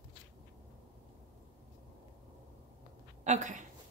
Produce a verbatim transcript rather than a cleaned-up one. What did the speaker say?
Okay.